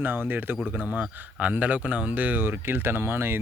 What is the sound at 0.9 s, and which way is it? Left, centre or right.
Speech, right.